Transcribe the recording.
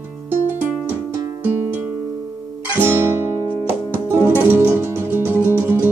(no speech)